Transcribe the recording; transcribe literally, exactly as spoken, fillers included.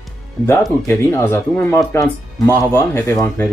Դա թուրքերին ազատում է մարդկանց մահվան հետևանքներից։